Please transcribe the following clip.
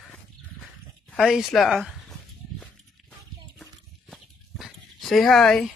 Hi, Isla. Say hi.